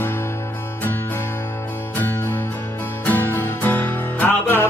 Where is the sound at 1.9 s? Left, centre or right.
Left.